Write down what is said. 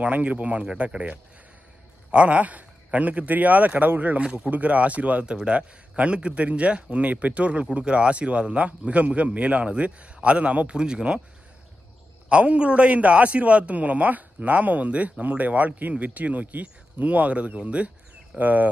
வணங்கியிருப்போமான்னு கேட்டால் கிடையாது. ஆனால் கண்ணுக்கு தெரியாத கடவுள்கள் நமக்கு கொடுக்குற ஆசீர்வாதத்தை விட கண்ணுக்கு தெரிஞ்ச உன்னை பெற்றோர்கள் கொடுக்குற ஆசீர்வாதம் தான் மிக மிக மேலானது. அதை நாம் புரிஞ்சுக்கணும். அவங்களுடைய இந்த ஆசீர்வாதத்து மூலமாக நாம் வந்து நம்மளுடைய வாழ்க்கையின் வெற்றியை நோக்கி மூவ் ஆகிறதுக்கு வந்து.